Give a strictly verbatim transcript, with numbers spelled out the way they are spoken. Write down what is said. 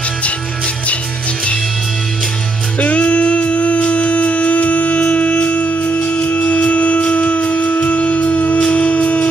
Ooh.